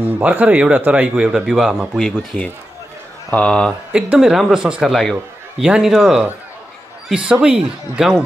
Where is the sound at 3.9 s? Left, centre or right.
Centre.